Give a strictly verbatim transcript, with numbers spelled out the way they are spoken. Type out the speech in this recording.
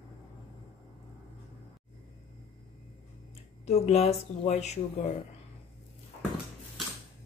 Two glass of white sugar.